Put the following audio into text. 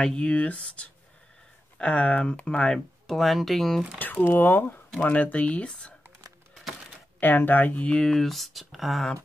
I used my blending tool, one of these, and I used